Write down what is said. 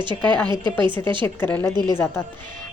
जे काय आहेत ते पैसे त्या शेतकऱ्याला दिले जातात.